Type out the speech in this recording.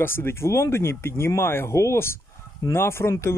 Сидить в Лондоні, піднімає голос на фронтовиків.